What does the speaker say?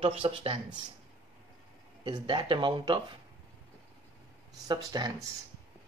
Of substance, is that amount of substance.